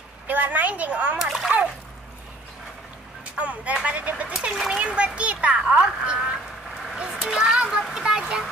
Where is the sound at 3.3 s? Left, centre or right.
Right.